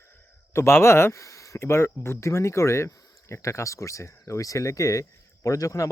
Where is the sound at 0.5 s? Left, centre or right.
Left.